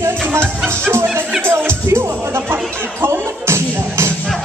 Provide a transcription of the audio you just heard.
You must be sure that the girl is pure for the funky Comatina.